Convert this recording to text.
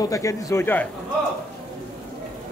Outra aqui é 18, olha.